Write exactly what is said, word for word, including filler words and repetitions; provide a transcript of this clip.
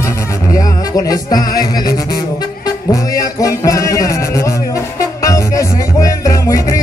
Ya con esta y me despido, voy a acompañar al novio, aunque se encuentra muy triste.